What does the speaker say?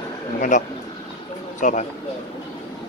有没有看到招牌？